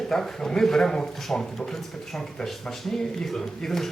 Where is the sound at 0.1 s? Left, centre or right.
Centre.